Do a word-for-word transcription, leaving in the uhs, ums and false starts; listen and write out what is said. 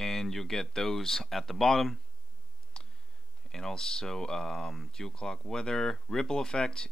And you'll get those at the bottom. And also um, dual clock weather, ripple effect.